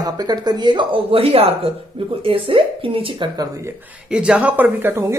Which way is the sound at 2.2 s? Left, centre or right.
Right.